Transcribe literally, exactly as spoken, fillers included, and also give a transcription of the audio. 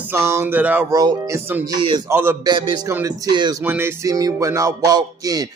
Song that I wrote in some years. All the bad bitches come to tears when they see me when I walk in.